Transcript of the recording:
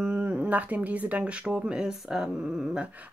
Nachdem diese dann gestorben ist,